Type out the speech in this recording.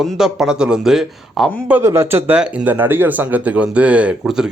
சொந்த பணத்துலேருந்து 50 லட்சத்தை இந்த நடிகர் சங்கத்துக்கு வந்து கொடுத்துருக்காரு.